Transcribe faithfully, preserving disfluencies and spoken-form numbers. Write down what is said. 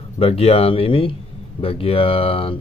Bagian ini, bagian.